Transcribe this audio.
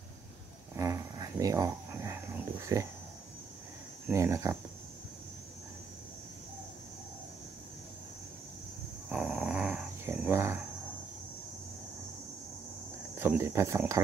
อ่านไม่ออกลองดูซิ เนี่ยนะครับ อ๋อเขียนว่า สมเด็จพระสังฆ